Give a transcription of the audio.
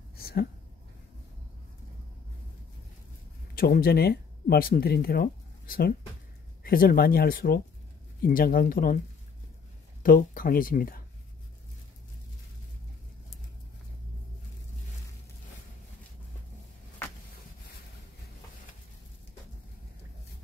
그래서 조금 전에 말씀드린 대로 회전 많이 할수록 인장 강도는 더욱 강해집니다.